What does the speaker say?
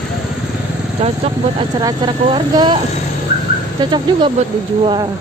Cocok buat acara-acara keluarga. Cocok juga buat dijual.